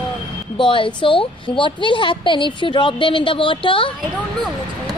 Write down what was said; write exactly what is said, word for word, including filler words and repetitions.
Ball. So what will happen if you drop them in the water? I don't know. Let's find